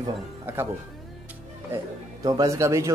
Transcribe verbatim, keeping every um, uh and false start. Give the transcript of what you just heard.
Vão, acabou. É, então basicamente eu